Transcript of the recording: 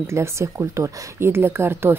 Для всех культур, и для картофеля.